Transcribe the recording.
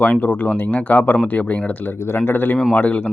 கோயம்புத்தூர் ரோட்டில் வந்தீங்கன்னா காப்பரமத்தி அப்படிங்கிற இடத்துல இருக்குது. ரெண்டு இடத்துலையுமே மாடுகள்.